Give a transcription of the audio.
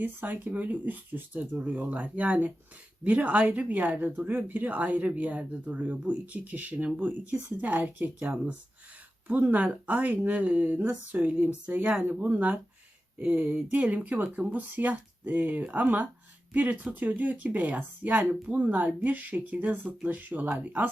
Sanki böyle üst üste duruyorlar. Yani biri ayrı bir yerde duruyor, biri ayrı bir yerde duruyor. Bu iki kişinin, bu ikisi de erkek yalnız. Bunlar aynı, nasıl söyleyeyim size, yani bunlar diyelim ki bakın bu siyah ama biri tutuyor diyor ki beyaz. Yani bunlar bir şekilde zıtlaşıyorlar.